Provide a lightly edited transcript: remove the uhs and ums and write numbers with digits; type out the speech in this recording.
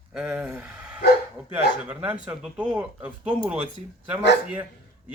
Опять же, вернемося до того, в тому році це в нас є.